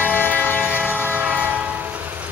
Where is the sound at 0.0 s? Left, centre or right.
Left.